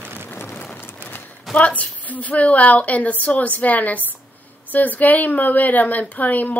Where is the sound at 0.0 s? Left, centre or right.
Right.